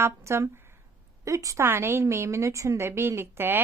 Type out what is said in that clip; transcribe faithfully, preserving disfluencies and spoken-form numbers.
Yaptım. üç tane ilmeğimin üçünü de birlikte.